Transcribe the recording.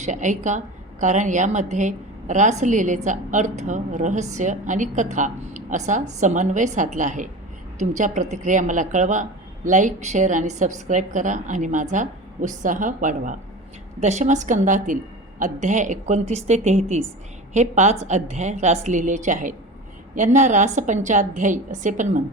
ऐका, कारण यामध्ये रासलीलेचा अर्थ, रहस्य आणि कथा असा समन्वय साधला आहे. तुमच्या प्रतिक्रिया मला कळवा. लाईक, शेअर आणि सबस्क्राईब करा आणि माझा उत्साह वाढवा. दशमस्कंदातील अध्याय 29 ते 33 हे 5 अध्याय रासलीलेचे आहेत. यांना रासपंचाध्यायी असे पण म्हणतात.